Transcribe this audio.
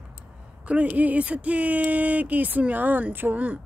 그런 이 스틱이 있으면 좀.